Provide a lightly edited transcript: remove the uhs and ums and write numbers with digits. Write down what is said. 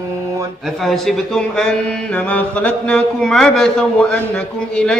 أفحسبتم أنما خلقناكم عبثا وأنكم إلينا.